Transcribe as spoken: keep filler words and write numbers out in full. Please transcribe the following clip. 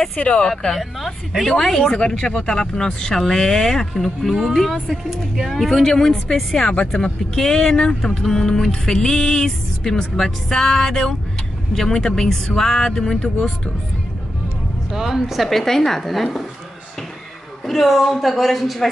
Siroca? Nossa, então é isso, agora a gente vai voltar lá pro nosso chalé, aqui no clube. Nossa, que legal. E foi um dia muito especial, batizamos pequena, estamos todo mundo muito feliz, os primos que batizaram. Um dia muito abençoado e muito gostoso. Só não precisa apertar em nada, né? Pronto, agora a gente vai